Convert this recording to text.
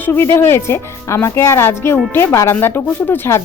সুবিধে হয়েছে, আমাকে আর আজকে উঠে বারান্দাটুকু শুধু ঝাড়।